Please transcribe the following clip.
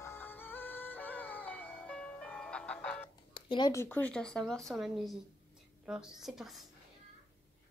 Et là, du coup, je dois savoir sur la musique. Alors, c'est parti.